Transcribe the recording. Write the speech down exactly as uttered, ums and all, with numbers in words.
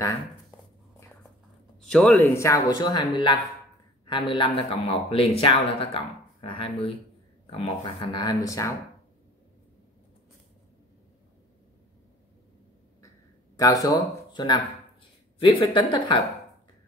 Tám. Số liền sau của số hai mươi lăm, hai mươi lăm ta cộng một, liền sau là ta cộng là hai mươi, cộng một là thành là hai mươi sáu. Câu số số năm, viết phép tính thích hợp.